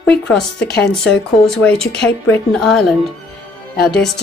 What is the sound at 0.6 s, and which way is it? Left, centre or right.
Speech, left.